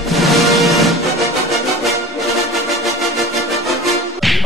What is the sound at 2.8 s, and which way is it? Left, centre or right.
Music, centre.